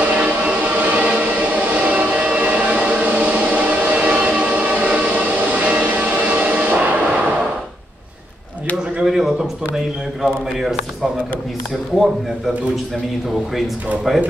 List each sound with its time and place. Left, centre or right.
0.0 s choir: right
9.0 s a sound: centre
10.2 s a man's voice: centre
14.1 s a man's voice: centre